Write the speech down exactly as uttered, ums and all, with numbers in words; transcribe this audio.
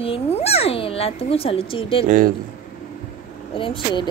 என்ன எல்லாத்துக்கும் சலிச்சுக்கிட்டே இருக்கு. ஒரு நிமிஷம்.